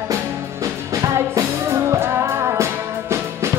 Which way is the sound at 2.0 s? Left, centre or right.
Right.